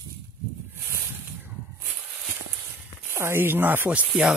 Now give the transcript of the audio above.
Aici nu a fost iar.